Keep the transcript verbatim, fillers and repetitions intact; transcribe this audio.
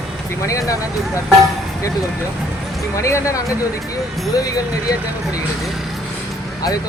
ஸ்ரீ மணிகண்டன் அன்னஜோதி சார்பில் கேட்டுக்கொள்கிறோம். ஸ்ரீ மணிகண்டன் அன்னஜோதிக்கு உதவிகள் நிறைய தேவைப்படுகிறது. அதை.